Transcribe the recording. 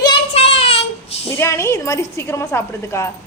பிரியாணி இது மாதிரி சீக்கிரமாக சாப்பிட்றதுக்கா?